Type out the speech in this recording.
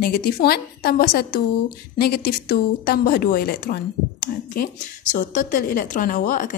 Negatif 1 tambah 1, negatif 2 tambah 2 elektron. Okay, so total elektron awak akan